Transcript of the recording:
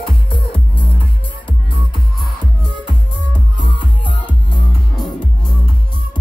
(no speech)